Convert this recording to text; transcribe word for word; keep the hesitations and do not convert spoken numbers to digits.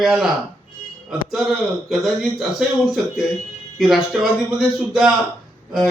मिळाला तर कदाचित असंही होऊ शकते की राष्ट्रवादीमध्ये सुद्धा.